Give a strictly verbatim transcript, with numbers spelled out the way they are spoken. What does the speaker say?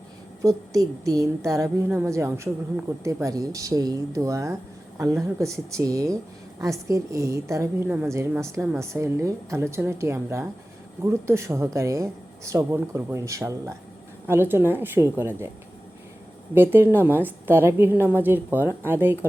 প্রত্যেক দিন তারাবিহ নামাজে অংশগ্রহণ করতে পারি, সেই দোয়া আল্লাহর কাছে চেয়ে আজকের এই তারাবিহ নামাজের মাসলা মাসাইলের আলোচনাটি আমরা গুরুত্ব সহকারে শ্রবণ করব ইনশাল্লাহ। আলোচনা শুরু করা যাক। বেতের নামাজ তারাবিহ নামাজের পর আদায় করা।